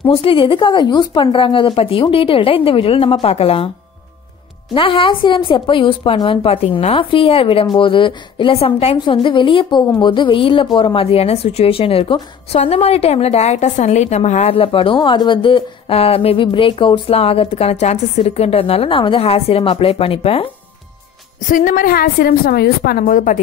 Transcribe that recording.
Mostly இது எதுக்காக use பண்ணுறாங்கிறத பற்றியும் டீட்டெயில்டாக இந்த வீடியோவில் நம்ம பார்க்கலாம். நான் ஹேர் சீரம்ஸ் எப்போ யூஸ் பண்ணுவேன்னு பார்த்தீங்கன்னா, ஃப்ரீ ஹேர் விடும்போது இல்லை சம்டைம்ஸ் வந்து வெளியே போகும்போது வெயிலில் போகிற மாதிரியான சுச்சுவேஷன் இருக்கும். ஸோ அந்த மாதிரி டைமில் டேரெக்டாக சன்லைட் நம்ம ஹேரில் படும். அது வந்து மேபி பிரேக் அவுட்ஸ்லாம் ஆகிறதுக்கான சான்சஸ் இருக்குன்றதுனால நான் வந்து hair serum apply பண்ணிப்பேன். ஸோ இந்த மாதிரி ஹேர் சீரம்ஸ் நம்ம யூஸ் பண்ணும்போது பார்த்தீங்கன்னா